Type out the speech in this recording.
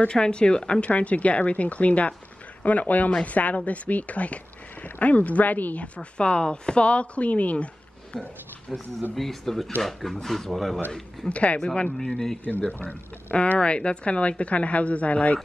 I'm trying to get everything cleaned up. I'm going to oil my saddle this week. I'm ready for fall. Fall cleaning. This is a beast of a truck, and this is what I like. Okay, we want something unique and different. All right, that's kind of like the kind of houses I like.